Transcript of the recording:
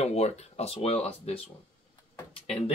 Work as well as this one. And